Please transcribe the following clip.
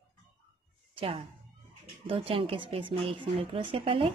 4। 2 चैन के स्पेस में एक सिंगल क्रोशिया पहले।